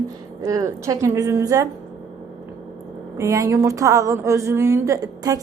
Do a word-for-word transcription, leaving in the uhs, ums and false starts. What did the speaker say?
E, çəkin üzünüzə. Yəni yumurta ağın özlüyündə tək.